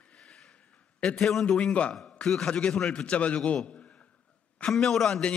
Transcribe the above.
애태우는 노인과 그 가족의 손을 붙잡아주고 한 명으로 안 되니.